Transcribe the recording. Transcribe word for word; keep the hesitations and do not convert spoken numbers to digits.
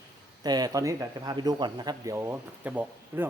แต่ตอนนี้เดี๋ยวจะพาไปดูก่อนนะครับ เดี๋ยวจะบอกเรื่อง